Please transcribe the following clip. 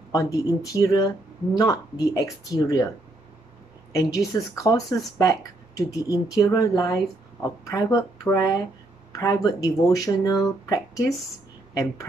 on the interior, not the exterior. And Jesus calls us back to the interior life of private prayer, private devotional practice, and